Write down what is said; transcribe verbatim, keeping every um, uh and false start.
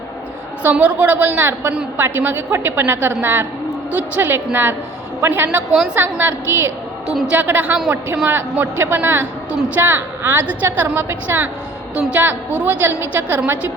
समोर गोड बोलणार पण पाठीमागे खोटेपणा करणार, तुच्छ लेखणार. पण ह्यांना कोण सांगणार की तुमच्याकडे हा मोठे मोठेपणा तुमच्या आजच्या कर्मापेक्षा तुमच्या पूर्वजन्मीच्या कर्माची.